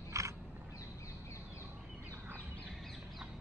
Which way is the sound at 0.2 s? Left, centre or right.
Right.